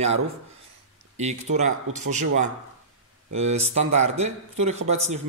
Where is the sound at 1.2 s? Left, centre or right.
Centre.